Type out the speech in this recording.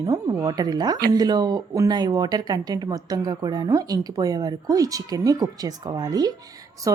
Water ఇలా ఇందులో ఉన్న ఈ వాటర్ కంటెంట్ మొత్తంగా కూడాను ఇంకిపోయే వరకు ఈ చికెన్ని కుక్ చేసుకోవాలి. సో